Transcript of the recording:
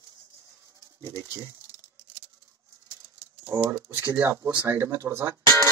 ये देखिए। और उसके लिए आपको साइड में थोड़ा सा।